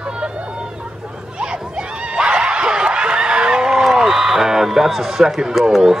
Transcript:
And that's a second goal.